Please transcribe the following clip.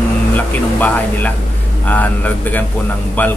Laki ng bahay nila. Nadagdagan po ng balcony.